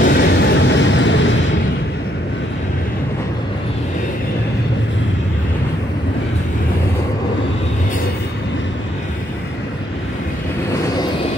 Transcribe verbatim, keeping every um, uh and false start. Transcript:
(no speech)